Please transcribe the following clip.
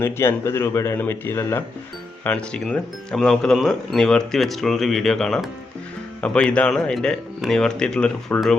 250 രൂപയുടെയാണ് മെറ്റീരിയലെല്ലാം കാണിച്ചിരിക്കുന്നത്. അപ്പോൾ നമുക്കിതൊന്ന് നിവർത്തി വെച്ചിട്ടുള്ളൊരു വീഡിയോ കാണാം. അപ്പോൾ ഇതാണ് അതിന്റെ നിവർത്തിയിട്ടുള്ളൊരു ഫുൾ രൂപം.